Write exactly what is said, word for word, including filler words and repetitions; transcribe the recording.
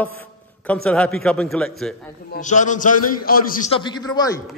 Come to the Happy Cub and collect it. Shine on, Tony. Oh, this is stuff you're giving away.